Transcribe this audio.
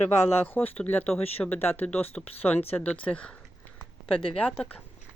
Привала хосту для того, щоб дати доступ сонця до цих П9.